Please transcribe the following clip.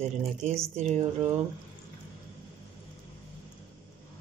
Üzerine gezdiriyorum.